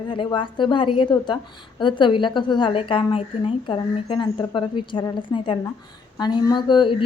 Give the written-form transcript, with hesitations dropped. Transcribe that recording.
झाले. वास तर भारी येत होता. आता चवीला कसं झालं आहे काय माहिती नाही, कारण मी काय नंतर परत विचारायलाच नाही त्यांना. आणि मग इडली.